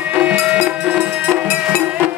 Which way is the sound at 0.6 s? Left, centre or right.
Centre.